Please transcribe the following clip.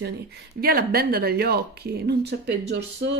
Via la benda dagli occhi, non c'è peggior sole.